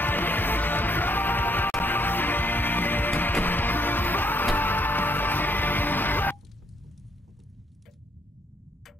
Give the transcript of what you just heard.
(no speech)